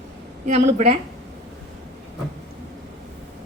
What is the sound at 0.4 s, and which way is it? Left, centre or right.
Speech, right.